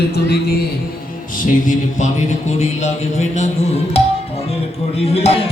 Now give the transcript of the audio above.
তরি নিয়ে সেই দিন পানের কড়ি লাগবে না গো। পানের কড়ি।